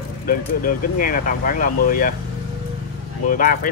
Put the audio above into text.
Đường kính ngang là tầm khoảng là 13,5.